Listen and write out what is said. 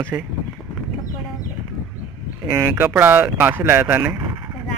से? कपड़ा से। कपड़ा कहाँ से लाया था ने?